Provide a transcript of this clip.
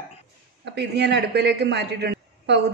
അപ്പോൾ ഇത് ഞാൻ അടുപ്പിലേക്ക് മാറ്റിയിട്ടുണ്ട്. പകുതി.